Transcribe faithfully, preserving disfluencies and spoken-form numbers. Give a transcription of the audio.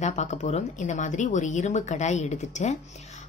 தான் பார்க்க போகிறோம். இந்த மாதிரி ஒரு இரும்பு கடாய் எடுத்துட்டு